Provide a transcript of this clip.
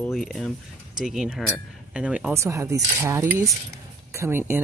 Really am digging her. And then we also have these caddies coming in.